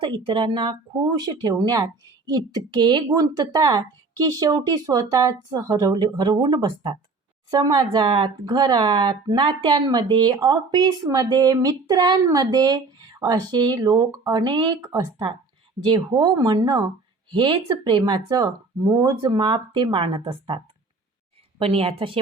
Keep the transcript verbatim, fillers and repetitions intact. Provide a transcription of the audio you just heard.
इतरांना खुश ठेवण्यात इतके गुंततात की शेवटी स्वतःच हरवले हरवून बसतात. समाजात, घरात, नात्यांमध्ये, ऑफिसमध्ये, मित्रांमध्ये असे लोक अनेक असतात जे हो म्हणणं हेच प्रेमाचं मोजमाप ते मानत असतात. पण याचा.